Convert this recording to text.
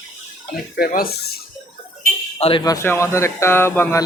অনেক ফেমাস। আর এই পাশে আমাদের একটা বাঙালি।